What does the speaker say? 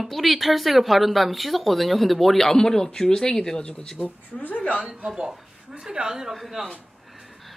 뿌리 탈색을 바른 다음에 씻었거든요. 근데 앞머리가 귤색이 돼가지고 지금. 귤색이 아니, 봐봐. 귤색이 아니라 그냥.